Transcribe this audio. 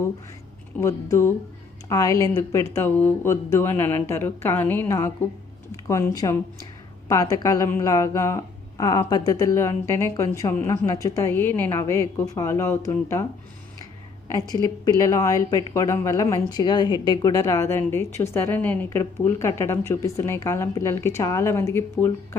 వద్దు, ఆయిల్ ఎందుకు పెడతావు, వద్దు అని అంటారు. కానీ నాకు కొంచెం పాతకాలంలాగా ఆ పద్ధతులు అంటేనే కొంచెం నాకు నచ్చుతాయి. నేను అవే ఎక్కువ ఫాలో అవుతుంటా. యాక్చువల్లీ పిల్లలు ఆయిల్ పెట్టుకోవడం వల్ల మంచిగా హెడేక్ కూడా రాదండి. చూస్తారా, నేను ఇక్కడ పూలు కట్టడం చూపిస్తున్నా. ఈ కాలం పిల్లలకి చాలామందికి పూలు.